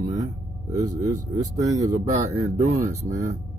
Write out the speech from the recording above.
Man. This thing is about endurance, man.